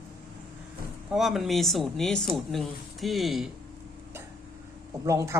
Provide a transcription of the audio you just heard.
เพราะว่ามันมีสูตรนี้สูตรหนึ่งที่ ผมลองท